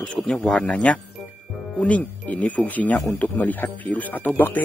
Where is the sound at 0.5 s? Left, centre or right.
Left.